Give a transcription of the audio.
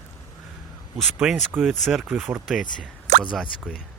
Успенської церкви фортеці козацької.